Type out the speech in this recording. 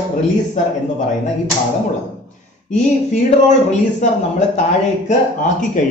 Releaser എന്ന് പറയുന്ന ഈ ഭാഗമുള്ളത്. ഈ feed role releaser നമ്മൾ താഴേക്ക് ആക്കി.